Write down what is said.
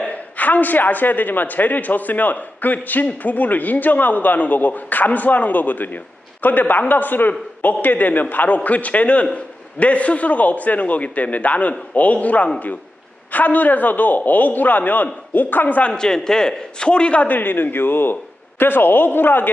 항시 아셔야 되지만 죄를 졌으면 그 진 부분을 인정하고 가는 거고 감수하는 거거든요. 그런데 망각술을 먹게 되면 바로 그 죄는 내 스스로가 없애는 거기 때문에 나는 억울한 규. 하늘에서도 억울하면 옥황상제한테 소리가 들리는 규. 그래서 억울하게.